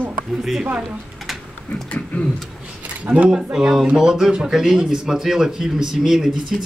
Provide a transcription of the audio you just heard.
Фестивалю. Ну, молодое поколение не смотрело фильмы семейные действительно.